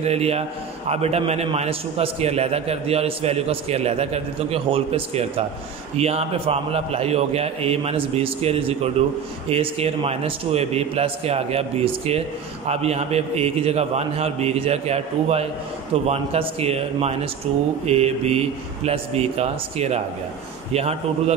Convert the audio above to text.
ले लिया। अब बेटा मैंने -2 का स्क्वायर लहदा कर दिया और इस वैल्यू का स्क्वायर लहदा कर दिया क्योंकि होल पे स्क्वायर था। यहाँ पे फार्मूला अप्लाई हो गया a minus b square is equal to a square minus 2ab plus क्या आ गया बी स्क्वायर। अब यहाँ पे ए की जगह 1 है और बी की जगह क्या है 2y, तो 1 का square minus 2ab plus b का स्क्वायर आ गया। यहाँ 2 2।